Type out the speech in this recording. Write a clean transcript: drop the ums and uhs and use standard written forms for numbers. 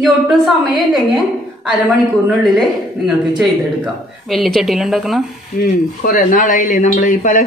ഇനി ഒട്ടും സമയമില്ലെങ്കിൽ അരമണിക്കൂറിനുള്ളിൽ നിങ്ങൾക്ക് ചെയ്തെടുക്കാം. വലിയ ചട്ടിയിലുണ്ടാക്കണം. കുറേ നാളായില്ലേ നമ്മൾ ഈ.